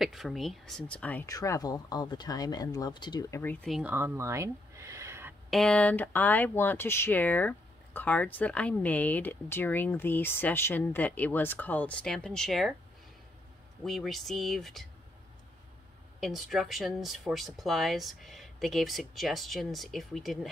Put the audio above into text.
For me, since I travel all the time and love to do everything online. And I want to share cards that I made during the session that it was called Stampin' Share. We received instructions for supplies. They gave suggestions if we didn't